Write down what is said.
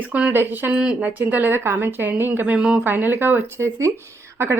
తీసుకున్న డెసిషన్ నచ్చిందో లేదో కామెంట్ చేయండి. ఇంకా మేము ఫైనల్గా వచ్చేసి అక్కడ.